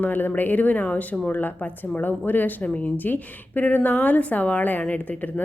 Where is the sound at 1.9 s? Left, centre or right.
Left.